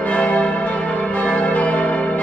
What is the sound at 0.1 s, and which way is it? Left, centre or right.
Change ringing, left.